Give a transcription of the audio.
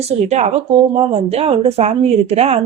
சொல்லிட்டு அவ கோவமா வந்து அவளோட ஃபேமிலி இருக்கிற.